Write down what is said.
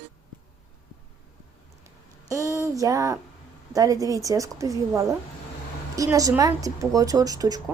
І я далі, дивіться, я скопіювала. І нажимаємо, типу, оцю от штучку.